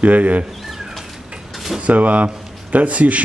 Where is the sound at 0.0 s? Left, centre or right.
Right.